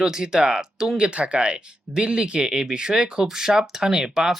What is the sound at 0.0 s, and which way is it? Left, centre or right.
Speech, centre.